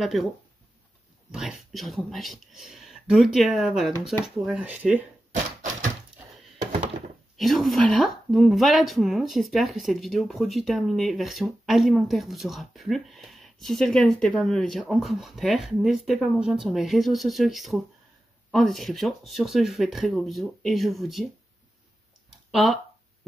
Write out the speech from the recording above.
L'apéro. Bref, je raconte ma vie. Donc voilà, donc ça je pourrais racheter. Et donc voilà tout le monde. J'espère que cette vidéo produit terminé version alimentaire vous aura plu. Si c'est le cas, n'hésitez pas à me le dire en commentaire. N'hésitez pas à me rejoindre sur mes réseaux sociaux qui se trouvent en description. Sur ce, je vous fais de très gros bisous et je vous dis à